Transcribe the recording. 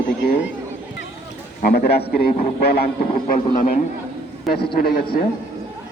থেকে আমাদের আজকের এই ফুটবল আন্তঃ ফুটবল টুর্নামেন্ট ম্যাচে চলে গেছে।